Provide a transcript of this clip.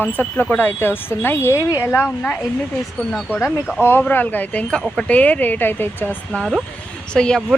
కాన్సెప్ట్లో కూడా అయితే వస్తున్నాయి. ఏవి ఎలా ఉన్నా, ఎన్ని తీసుకున్నా కూడా మీకు ఓవరాల్గా అయితే ఇంకా ఒకటే రేట్ అయితే ఇచ్చేస్తున్నారు. సో ఎవరు.